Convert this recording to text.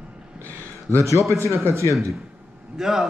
Znači, opet si na hacijendi. Da.